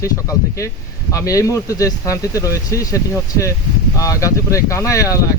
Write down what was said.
সকাল থেকে। আমি এই মুহূর্তে যে স্থানটিতে রয়েছি সেটি হচ্ছে গাজীপুরের কানাইয়া।